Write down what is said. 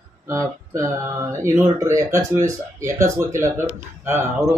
Inverter एकाच वेळेस एकाच वकिलाकडं.